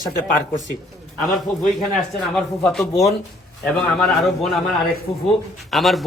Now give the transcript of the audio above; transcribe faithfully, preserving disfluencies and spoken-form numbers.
সাথে পার করছি। আমার ফুফু এখানে আসছেন, আমার ফুফাতো বোন এবং আমার আরো বোন, আমার আরেক ফুফু, আমার।